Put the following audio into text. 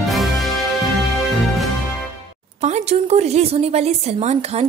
5 जून को रिलीज होने वाली सलमान खान।